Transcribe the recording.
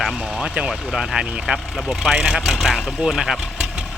สามหมอจังหวัดอุดรธานีครับ ระบบไฟนะครับต่างๆ สมบูรณ์นะครับ